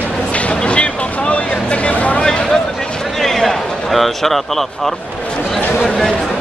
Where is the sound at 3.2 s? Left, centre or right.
Centre.